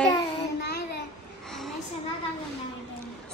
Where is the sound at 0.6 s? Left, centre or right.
Left.